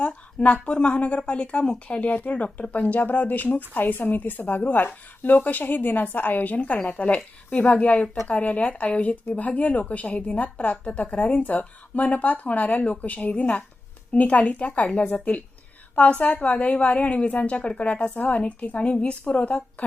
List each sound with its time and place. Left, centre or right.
0.0 s a woman's voice: left